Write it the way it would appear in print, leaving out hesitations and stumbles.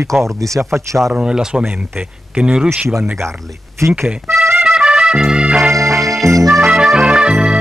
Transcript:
Ricordi si affacciarono nella sua mente, che non riusciva a negarli, finché.